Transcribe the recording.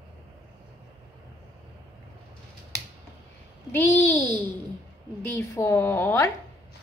D. D for